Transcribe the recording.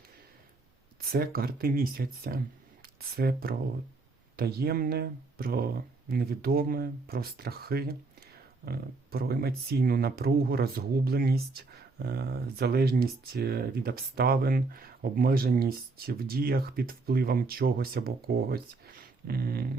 Це карти місяця. Це про таємне, про невідоме, про страхи, про емоційну напругу, розгубленість, залежність від обставин, обмеженість в діях під впливом чогось або когось.